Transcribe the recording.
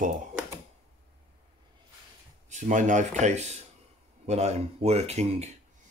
This is my knife case when I'm working.